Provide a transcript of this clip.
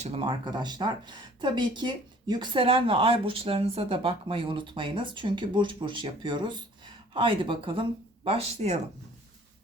Açılım arkadaşlar. Tabii ki yükselen ve ay burçlarınıza da bakmayı unutmayınız. Çünkü burç burç yapıyoruz. Haydi bakalım başlayalım.